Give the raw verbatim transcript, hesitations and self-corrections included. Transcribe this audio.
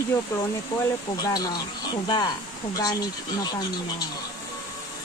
ယိုကလိုနေကိုလေကိုဘာနော်ကိုဘာကိုဘာနီနော်ပါမီနော်။